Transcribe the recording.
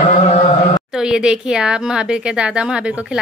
तो ये देखिए आप, महावीर के दादा महावीर को खिला।